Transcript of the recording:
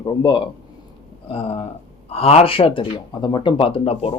ரொம்ப ஹார்ஷாக தெரியும். அதை மட்டும் பார்த்துட்டா போகிறோம்.